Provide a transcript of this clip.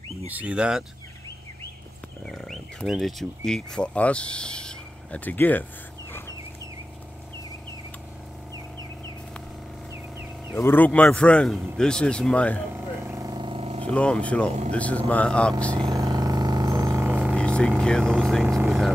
You can see that. Plenty to eat for us and to give. Baruch, my friend, this is my shalom, shalom. This is my ox here. He's taking care of those things we have.